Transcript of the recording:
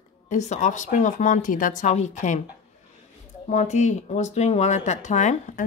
is the offspring of Monty. That's how he came. Monty was doing well at that time, and